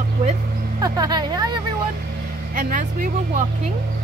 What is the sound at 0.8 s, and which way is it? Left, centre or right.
Speech, centre.